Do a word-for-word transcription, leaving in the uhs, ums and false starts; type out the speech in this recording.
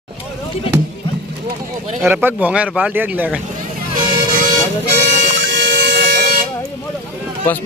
अरे पग भोंगा बाल्टी अगले। बस।